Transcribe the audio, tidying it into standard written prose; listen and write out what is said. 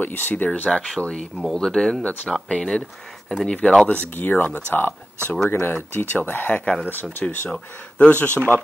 What you see there is actually molded in, that's not painted. And then you've got all this gear on the top. So we're going to detail the heck out of this one too. So those are some